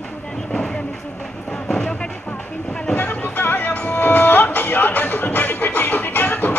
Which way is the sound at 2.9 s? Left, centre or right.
Left.